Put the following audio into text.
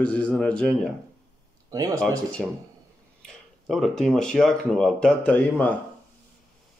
Bez iznenađenja. A ima smisla. Ako ćemo. Dobro, ti imaš jaknu, ali tata ima.